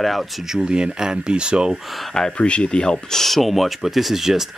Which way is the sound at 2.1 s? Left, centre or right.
Centre.